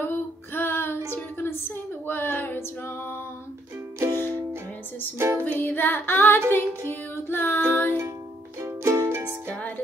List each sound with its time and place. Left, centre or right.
0.0 s music: left
5.4 s music: left
8.5 s music: right
9.5 s music: left